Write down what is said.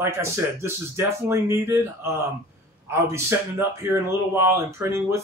Like I said, this is definitely needed. I'll be setting it up here in a little while and printing with